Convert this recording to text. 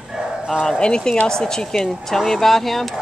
Anything else that you can tell me about him?